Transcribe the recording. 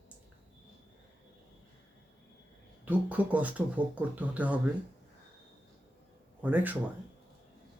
দুঃখ কষ্ট ভোগ করতে হতে হবে। অনেক সময়।